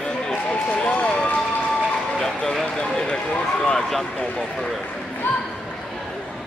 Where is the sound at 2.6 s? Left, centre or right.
Centre.